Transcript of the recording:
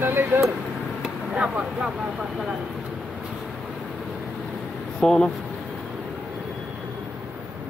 Sono.